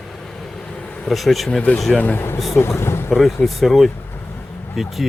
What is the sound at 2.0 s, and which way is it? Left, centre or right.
Speech, left.